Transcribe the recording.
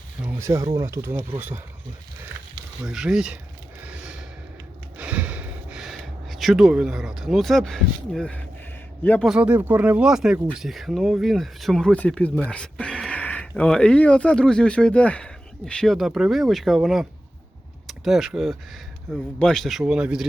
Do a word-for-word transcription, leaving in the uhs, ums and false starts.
Оця грона тут вона просто лежить. Чудовий виноград. Ну це б, е, я посадив корневласний кустик, але він в цьому році підмерз. О, і оце, друзі, ось йде ще одна прививочка, вона теж, е, бачите, що вона відрізняється.